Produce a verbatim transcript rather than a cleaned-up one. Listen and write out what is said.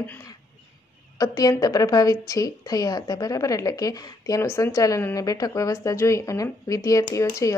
અત્યંત પ્રભાવિત છે થયા હતા, બરાબર? એટલે કે ત્યાંનું સંચાલન અને બેઠક વ્યવસ્થા જોઈ અને વિદ્યાર્થીઓ છે.